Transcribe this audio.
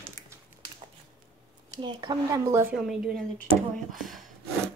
Yeah, comment down below if you want me to do another tutorial.